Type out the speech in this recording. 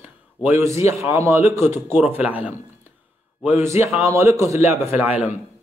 ويزيح عمالقة الكرة في العالم، ويزيح عمالقة اللعبة في العالم.